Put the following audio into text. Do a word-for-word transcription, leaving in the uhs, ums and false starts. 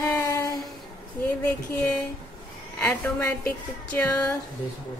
है। ये देखिए ऑटोमेटिक पिक्चर।